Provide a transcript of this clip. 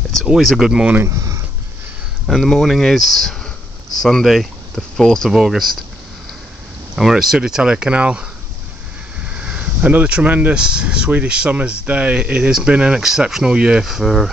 It's always a good morning, and the morning is Sunday the 4th of August, and we're at Södertälje Canal. Another tremendous Swedish summer's day. It has been an exceptional year for